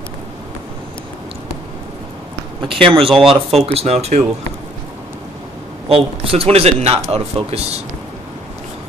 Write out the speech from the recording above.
My camera's all out of focus now, too. Well, since when is it not out of focus?